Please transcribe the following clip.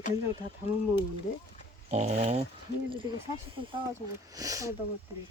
된장 다 담아 먹는데. 어. 작년에도 이거 40분 따가지고 담았더니.